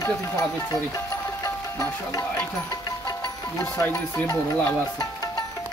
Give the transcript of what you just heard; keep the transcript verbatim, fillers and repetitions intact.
এটা তিনটা হাজার সরি মাশাআল্লাহ, এটা গুড সাইজ আছে, বড় লাউ আছে।